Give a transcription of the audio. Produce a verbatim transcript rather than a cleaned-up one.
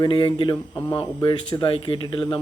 െങ്കിലും അമ്മ ഉപേക്ഷിച്ചതായി കേട്ടിട്ടില്ലെന്ന്.